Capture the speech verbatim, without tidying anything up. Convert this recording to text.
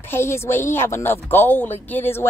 Pay his way. He have enough gold to get his way.